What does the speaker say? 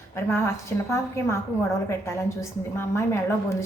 మరి మా చిన్న పాపకి మాకు గొడవలు పెట్టాలని చూసింది. మా అమ్మాయి మెడలో బొందు.